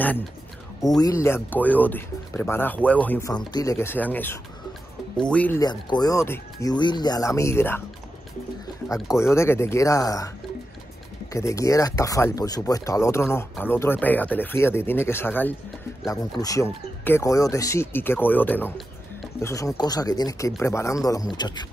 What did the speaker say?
Huirle al coyote, preparar juegos infantiles que sean eso. Huirle al coyote y huirle a la migra. Al coyote que te quiera estafar, por supuesto. Al otro no, al otro es pégate, fíjate, tiene que sacar la conclusión. Qué coyote sí y qué coyote no. Esas son cosas que tienes que ir preparando a los muchachos.